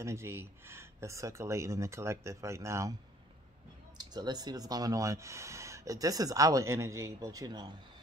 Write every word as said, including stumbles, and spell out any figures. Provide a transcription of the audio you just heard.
Energy that's circulating in the collective right now. So let's see what's going on. This is our energy, but you know.